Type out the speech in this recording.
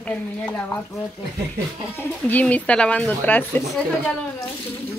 Terminé de lavar todo. Jimmy está lavando trastes. Eso ya lo.